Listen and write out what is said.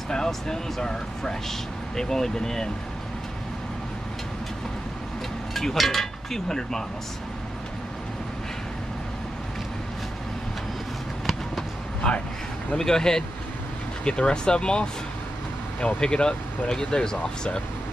Valvestones are fresh. They've only been in a few hundred miles. All right, let me go ahead, get the rest of them off, and we'll pick it up when I get those off. So.